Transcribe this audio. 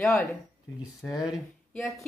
Olha. Triglicéride. E aqui.